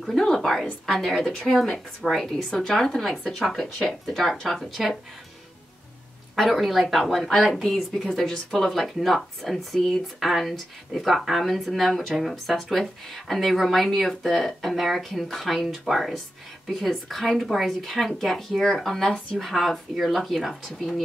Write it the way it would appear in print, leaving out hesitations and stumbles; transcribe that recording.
Granola bars, and they're the trail mix variety. So Jonathan likes the chocolate chip, the dark chocolate chip. I don't really like that one. I like these because they're just full of like nuts and seeds, and they've got almonds in them, which I'm obsessed with, and they remind me of the American Kind bars, because Kind bars you can't get here unless you're lucky enough to be